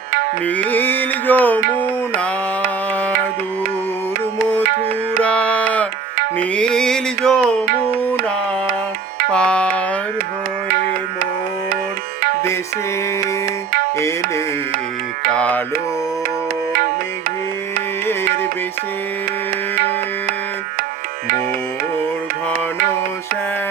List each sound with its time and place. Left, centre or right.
0.4 s music: centre
4.6 s music: right
5.2 s music: centre
9.3 s music: centre
10.7 s music: right
13.9 s music: centre